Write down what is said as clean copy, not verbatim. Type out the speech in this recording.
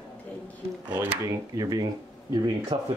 Thank you. Well, you're being tough with.